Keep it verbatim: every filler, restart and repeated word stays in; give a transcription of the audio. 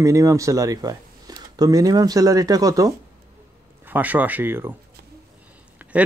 Minimum salary পায়। তো minimum স্যালারিটা কত? পাঁচশো আশি ইউরো।